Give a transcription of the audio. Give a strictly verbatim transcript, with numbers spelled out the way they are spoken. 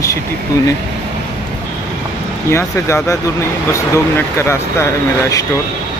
City Pune. यहाँ से ज़्यादा दूर नहीं है, बस दो मिनट का रास्ता है मेरा स्टोर।